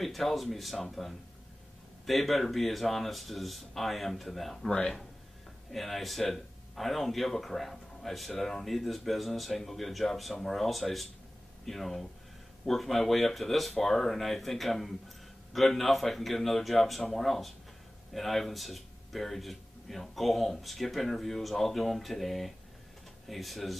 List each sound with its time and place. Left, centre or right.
0.0 s speech: centre
2.0 s speech: centre
5.7 s speech: centre